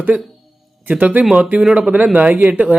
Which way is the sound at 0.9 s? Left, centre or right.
Right.